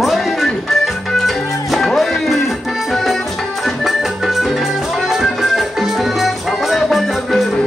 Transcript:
Oi! Oi!